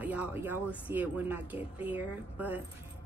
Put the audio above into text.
Y'all will see it when I get there, but.